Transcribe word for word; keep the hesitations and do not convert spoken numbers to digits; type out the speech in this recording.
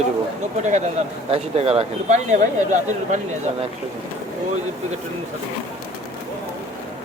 দেবো। নব্বই টাকা দেন যান। আশি টাকা রাখেন। একটু পানি নেই ভাই, একটু হাতে একটু পানি নিয়ে যান। একশো। ওই যে প্যাকেটটা নিয়ে।